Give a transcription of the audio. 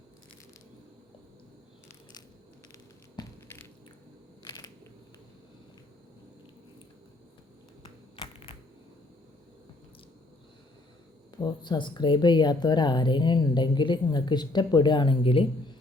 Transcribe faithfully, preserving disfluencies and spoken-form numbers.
അപ്പോൾ സബ്സ്ക്രൈബ് ചെയ്യാത്തവരാരെങ്കിലും ഉണ്ടെങ്കിൽ, നിങ്ങൾക്ക് ഇഷ്ടപ്പെടുകയാണെങ്കിൽ.